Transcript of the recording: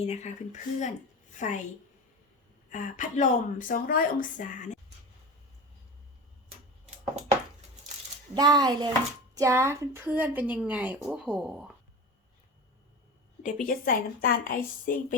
นะคะเพื่อนๆไฟ พัดลม 200 องศา ได้แล้วนะจ๊ะเพื่อนๆเป็นยังไง โอ้โห เดี๋ยวพี่จะใส่น้ำตาลไอซิ่งไป